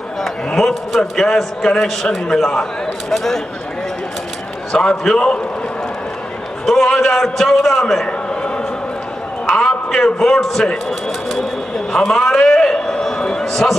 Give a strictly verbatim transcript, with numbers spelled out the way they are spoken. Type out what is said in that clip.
मुफ्त gas connection मिला है। साथियों, दो हज़ार चौदह में आपके वोट से हमारे।